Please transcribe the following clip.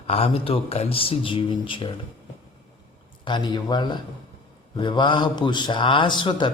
ఆమెతో కలిసి జీవించాడు. కానీ ఇవాళ వివాహపు శాశ్వత